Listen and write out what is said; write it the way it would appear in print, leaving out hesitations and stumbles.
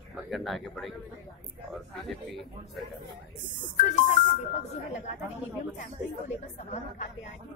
मतगणना आगे बढ़ेगी और बीजेपी सरकार बनाएगी। सर, जिस तरह से विपक्ष जो है लगातार ईवीएम टैम्परिंग को लेकर सवाल उठाते आए हैं।